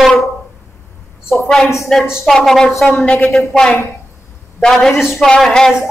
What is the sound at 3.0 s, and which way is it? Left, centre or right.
Speech, left.